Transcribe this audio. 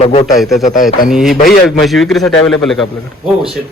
गोठा आहे त्याच्यात आहेत. आणि ही भाई म्हशी विक्रीसाठी अवेलेबल आहे का आपल्याकडे? हो.